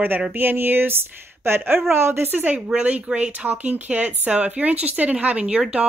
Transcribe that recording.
That are being used. But overall, this is a really great talking kit. So if you're interested in having your dog